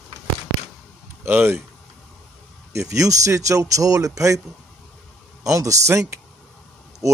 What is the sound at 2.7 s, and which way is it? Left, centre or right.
Speech, right.